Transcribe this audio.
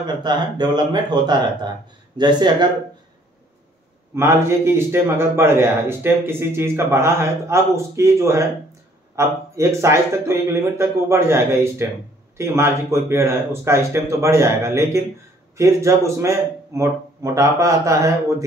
करता है, डेवलपमेंट होता रहता है। जैसे अगर मान लीजिए कि स्टेम अगर बढ़ गया है, स्टेम किसी चीज़ का बढ़ा है, तो अब उसकी जो है, अब एक साइज तक तो एक लिमिट तक वो बढ़ जाएगा स्टेम, ठीक है। मान लीजिए कोई पेड़ है उसका स्टेम तो बढ़ जाएगा, लेकिन फिर जब उसमें मोटापा आता है वो।